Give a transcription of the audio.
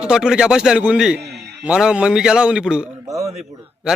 తట్టుకునే కెపాసిటీ దానికి ఉంది. మీకు ఎలా ఉంది ఇప్పుడు? బాగుంది ఇప్పుడు.